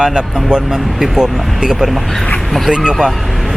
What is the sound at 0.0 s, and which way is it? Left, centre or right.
Speech, right.